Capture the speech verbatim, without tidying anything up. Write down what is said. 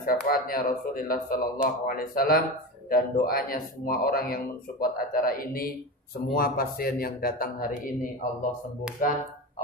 Syafaatnya Rasulullah Sallallahu Alaihi Wasallam dan doanya semua orang yang mensupport acara ini, semua pasien yang datang hari ini Allah sembuhkan.